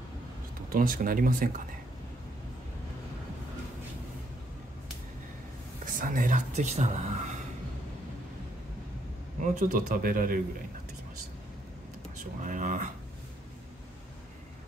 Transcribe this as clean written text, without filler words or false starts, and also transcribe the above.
ちょっとおとなしくなりませんかね。草狙ってきたな。もうちょっと食べられるぐらいになってきました。しょうがないな。